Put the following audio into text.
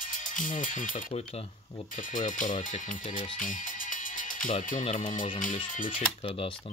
Ну, в общем, вот такой аппаратик интересный. Да, тюнер мы можем лишь включить, когда остановится.